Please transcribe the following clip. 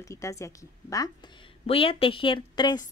Vueltitas de aquí, ¿va? Voy a tejer 3.